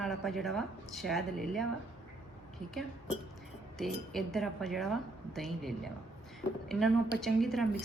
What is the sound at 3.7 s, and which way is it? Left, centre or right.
A woman's voice, centre.